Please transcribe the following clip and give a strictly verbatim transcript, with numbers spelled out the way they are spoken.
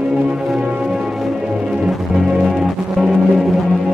(no speech)